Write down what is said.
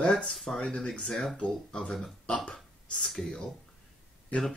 Let's find an example of an up scale in a